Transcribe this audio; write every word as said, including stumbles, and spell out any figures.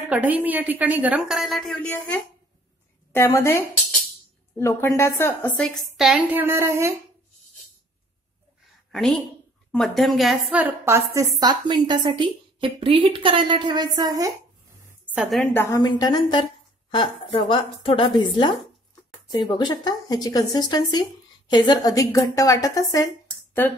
कढई मी या ठिकाणी गरम करायला ठेवली आहे. त्यामध्ये लोखंडाचं असं एक स्टँड ठेवणार आहे आणि मध्यम गॅसवर पाच ते सात मिनिटासाठी हे प्रीहीट करायला ठेवायचं आहे. साधारण दहा मिनिटानंतर हा रवा थोडा भिजला, तुम्ही बघू शकता ह्याची कन्सिस्टन्सी. हे जर अधिक घट्ट वाटत असेल तर.